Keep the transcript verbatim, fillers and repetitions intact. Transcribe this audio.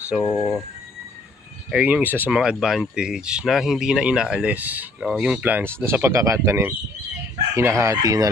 So, ayun yung isa sa mga advantage na hindi na inaalis, no, yung plants doon sa pagkakatanim. Hinahati na.